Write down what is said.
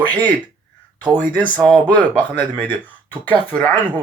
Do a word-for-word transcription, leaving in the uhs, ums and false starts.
Tevhid, tevhidin savabı, baxın nə deməkdir? Tukəffir anhu.